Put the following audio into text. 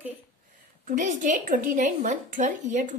Okay. Today's date 29 month 12 year.